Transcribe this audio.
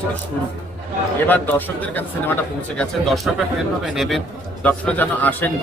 শুরু। এবার দর্শকদের কাছে সিনেমাটা পৌঁছে গেছে, দর্শকরা কিরমভাবে নেবেন, দর্শকরা যেন আসেন।